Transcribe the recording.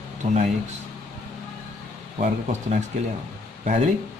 3x වර්ග cos 3x කියලා යනවා. පැහැදිලි?